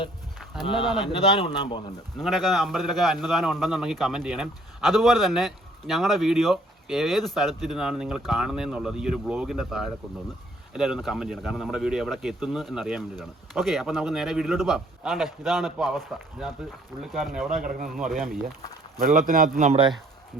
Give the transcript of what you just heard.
അന്നദാനം ഉണ്ണാൻ പോകുന്നുണ്ട്. നിങ്ങളുടെയൊക്കെ അമ്പലത്തിലൊക്കെ അന്നദാനം ഉണ്ടെന്നുണ്ടെങ്കിൽ കമൻറ്റ് ചെയ്യണേ. അതുപോലെ തന്നെ ഞങ്ങളുടെ വീഡിയോ ഏത് സ്ഥലത്തിരുന്നാണ് നിങ്ങൾ കാണുന്നതെന്നുള്ളത് ഈ ഒരു ബ്ലോഗിന്റെ താഴെ കൊണ്ടുവന്ന് എല്ലാവരും ഒന്ന് കമൻറ്റ് ചെയ്യണം. കാരണം നമ്മുടെ വീഡിയോ എവിടെയൊക്കെ എത്തുന്നു എന്നറിയാൻ വേണ്ടിയിട്ടാണ്. ഓക്കെ, അപ്പോൾ നമുക്ക് നേരെ വീഡിയോയിലോട്ട് പോകാം. ആണ്ടേ, ഇതാണ് ഇപ്പോൾ അവസ്ഥ. ഇതിനകത്ത് പുള്ളിക്കാരൻ എവിടെ കിടക്കുന്നതെന്നൊന്നും അറിയാൻ വയ്യ. വെള്ളത്തിനകത്ത് നമ്മുടെ